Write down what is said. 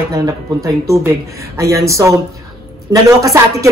Na napupunta yung tubig. Ayan, so naloka sa Ate Kim.